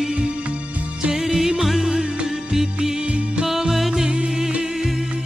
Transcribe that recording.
Cherry මල් පිපි කවනේ.